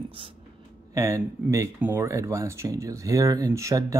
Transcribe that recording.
And make more advanced changes. Here in shutdown.